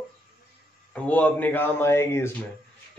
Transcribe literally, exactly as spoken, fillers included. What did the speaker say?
वो अपने काम आएगी इसमें।